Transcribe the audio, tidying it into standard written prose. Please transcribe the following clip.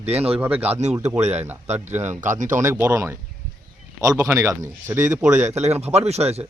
Drain ওইভাবে গাঁথনি উল্টে পড়ে যায় না, তার গাঁথনিটা অনেক বড় নয়, অল্পখানি গাঁথনি, সেটা যদি পড়ে যায় তাহলে এখানে ভাবার বিষয় আছে।